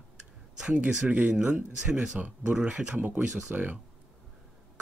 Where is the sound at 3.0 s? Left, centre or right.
Right.